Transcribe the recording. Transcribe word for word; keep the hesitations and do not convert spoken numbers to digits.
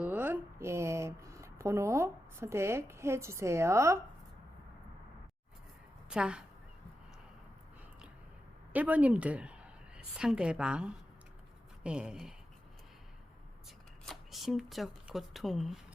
예, 번호 선택해 주세요. 자, 일 번님들 상대방, 예, 심적 고통.